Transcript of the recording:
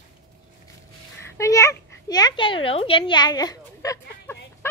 Nó giác trái đu đủ trên vai vậy.